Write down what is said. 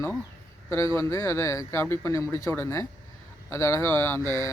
பிறகு வந்து அதை கிராஃப்டிங் பண்ணி முடித்த உடனே அது அழகாக அந்த.